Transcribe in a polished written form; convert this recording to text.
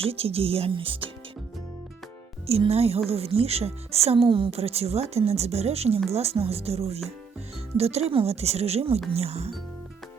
Життєдіяльності. І найголовніше – самому працювати над збереженням власного здоров'я, дотримуватись режиму дня.